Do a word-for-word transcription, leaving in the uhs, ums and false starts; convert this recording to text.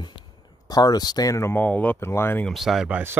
Part of standing them all up and lining them side by side.